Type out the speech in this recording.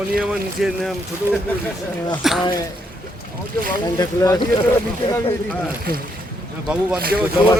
নিয়ে আমার নিচে ছোট করে দিয়েছি। Hi Santa Claus. বাবু বাদ।